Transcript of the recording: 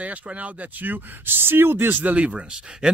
I ask right now that you seal this deliverance. And